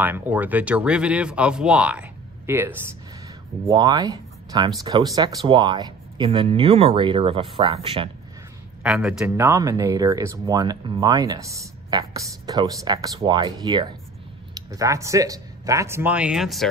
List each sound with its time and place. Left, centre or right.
0.0 s speech: centre
8.8 s speech: centre